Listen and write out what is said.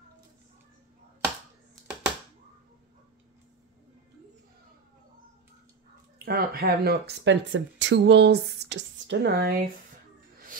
I don't have no expensive tools, just a knife.